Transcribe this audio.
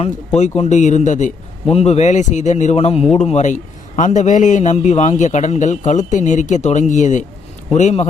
போய்கொண்டு இருந்தது. முன்பு வேலை செய்த நிறுவனம் மூடும் வரை. அந்த வேலையை நம்பி வாங்கிய கடன்கள் கழுத்தை நெரிக்க தொடங்கியது. ஒரே மகன்.